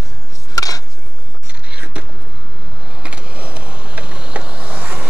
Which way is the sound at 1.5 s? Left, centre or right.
Centre.